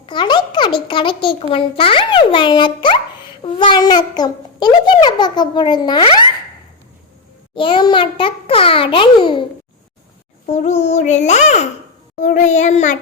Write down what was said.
கடைக்கடை கடைக்கு வந்தான். வணக்கம் வணக்கம். இன்னைக்கு என்ன பார்க்க போறோம்னா ஏமாட்டக்காரன். ஒரு ஊர்ல ஒரு.